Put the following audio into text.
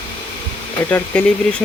এটার ক্যালিব্রেশন।